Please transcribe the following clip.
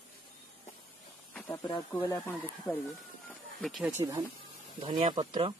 ତାପରେ ଆଗକୁ ଗଲେ ଆପଣ ଦେଖିପାରିବେ, ଏଠି ଅଛି ଧନିଆ ପତ୍ର।